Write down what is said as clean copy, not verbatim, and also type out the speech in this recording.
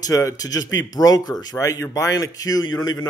To just be brokers, right? You're buying a queue, you don't even know.